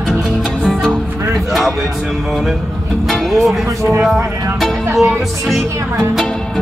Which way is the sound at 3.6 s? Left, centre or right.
Right.